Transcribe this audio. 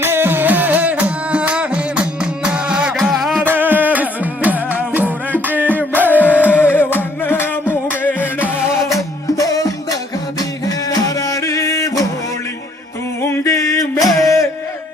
நானே நன்னா. உறங்குமே வண்ணமுமேடா. தோந்தகதிக. மரடி போலி தூங்கிமே.